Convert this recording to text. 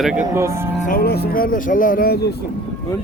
Bereketli olsun. Sağ olasın kardeş, Allah razı olsun.